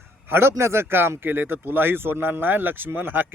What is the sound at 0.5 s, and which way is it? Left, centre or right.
Speech, right.